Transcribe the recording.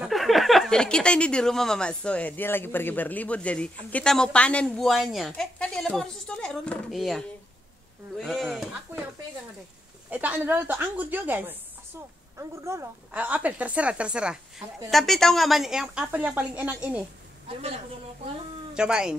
Jadi kita ini di rumah Mama Soe, dia lagi pergi berlibur, jadi kita mau panen buahnya. Kan dia lepas harus tolek. Iya. Weh, aku yang pegang deh. Tak ada dulu tuh anggur juga, guys. Aso, anggur dulu. Apel, terserah, terserah. Tapi tahu nggak yang apel yang paling enak ini? Cobain.